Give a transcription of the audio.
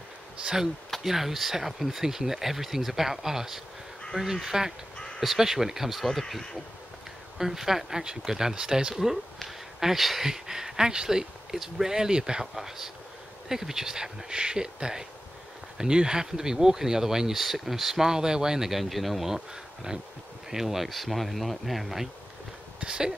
So, set up on thinking that everything's about us, whereas in fact, especially when it comes to other people, where in fact, actually, go down the stairs, actually, it's rarely about us. They could be just having a shit day. And you happen to be walking the other way and you sit and smile their way and they're going, do you know what? I don't feel like smiling right now, mate. That's it.